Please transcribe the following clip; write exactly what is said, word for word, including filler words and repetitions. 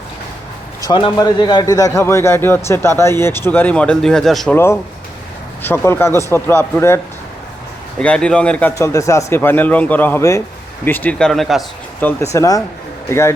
ছয় নম্বরে যে গাড়িটি দেখাবো, এই গাড়িটি হচ্ছে tata EX two গাড়ি, মডেল দুই হাজার ষোলো, সকল কাগজপত্র up to date. এই গাড়িটির রঙের কাজ চলতেছে, আজকে ফাইনাল রং করা হবে, বৃষ্টির কারণে কাজ চলতেছে না। এই গাড়ি।